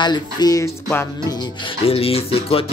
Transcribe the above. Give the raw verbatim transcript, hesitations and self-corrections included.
Face for me. Elise cut.